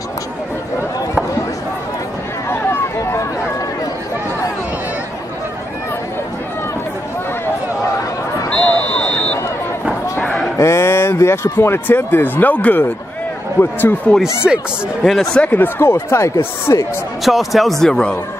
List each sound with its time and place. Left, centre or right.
2.5 s a sound: left
8.5 s a sound: centre
10.1 s slam: left
10.6 s a sound: left
11.5 s speech: left
14.4 s speech: centre
15.0 s speech: centre
15.4 s speech: left
17.2 s speech: centre